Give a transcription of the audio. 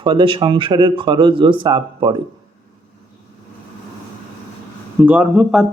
ফলে সংসারের খরচ ও চাপ পড়ে। গর্ভপাত।